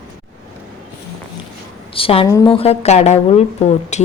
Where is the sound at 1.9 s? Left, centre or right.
Left.